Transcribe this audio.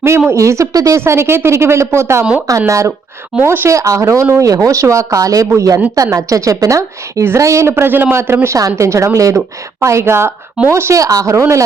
మేము ఈజిప్టు దేశానికే తిరిగి వెళ్ళిపోతాము అన్నారు. మోషే, అహరోను, యెహోషువ, కాలేబు ఎంత నచ్చ చెప్పినా ఇజ్రాయేలు ప్రజలు మాత్రం శాంతించడం లేదు. పైగా మోషే, అహరోనుల